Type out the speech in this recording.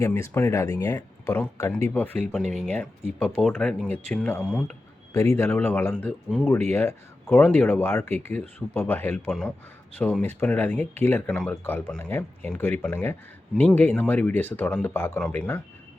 நீங்கள் மிஸ் பண்ணிடாதீங்க, அப்புறம் கண்டிப்பாக ஃபீல் பண்ணுவீங்க. இப்போ போடுற நீங்கள் சின்ன அமௌண்ட் பெரிதளவில் வளர்ந்து உங்களுடைய குழந்தையோட வாழ்க்கைக்கு சூப்பராக ஹெல்ப் பண்ணும். ஸோ மிஸ் பண்ணிடாதீங்க. கீழே இருக்க நம்பருக்கு கால் பண்ணுங்கள், என்கொயரி பண்ணுங்கள். நீங்கள் இந்த மாதிரி வீடியோஸை தொடர்ந்து பார்க்கணும் அப்படின்னா.